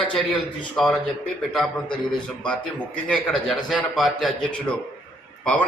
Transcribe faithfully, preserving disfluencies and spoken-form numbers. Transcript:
చర్యలు తీసుకోవాలని చెప్పి పిఠాపురం తెలుగుదేశం పార్టీ, ముఖ్యంగా ఇక్కడ జనసేన పార్టీ అధ్యక్షులు పవన్.